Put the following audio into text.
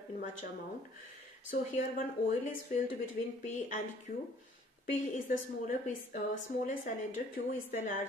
In much amount. So here one oil is filled between P and Q. P is the smaller piece, smaller cylinder, Q is the larger.